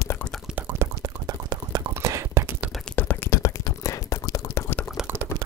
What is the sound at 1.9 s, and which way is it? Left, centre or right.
Beatboxing, right.